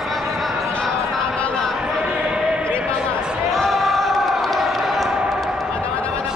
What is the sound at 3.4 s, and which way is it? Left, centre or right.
Basketball bounce, centre.